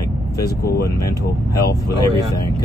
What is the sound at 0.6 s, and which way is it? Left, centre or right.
Speech, left.